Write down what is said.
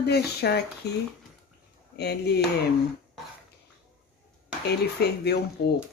Vou deixar aqui ele ferver um pouco.